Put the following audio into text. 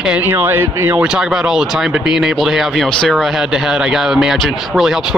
And, you know, we talk about it all the time, but being able to have, you know, Sarah head-to-head, I got to imagine, really helps put